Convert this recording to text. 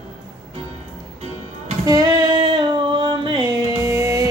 Eu amei.